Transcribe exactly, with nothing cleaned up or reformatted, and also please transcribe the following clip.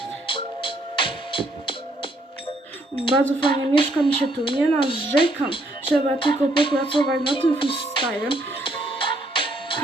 Bardzo fajnie mieszka mi się tu, nie narzekam. Trzeba tylko popracować nad tym freestylem.